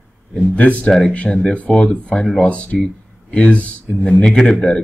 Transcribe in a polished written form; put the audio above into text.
in this direction, therefore the final velocity is in the negative direction.